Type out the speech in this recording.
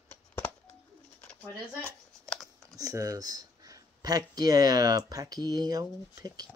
What is it? It says Pacquiao, Pacquiao, Pacquiao.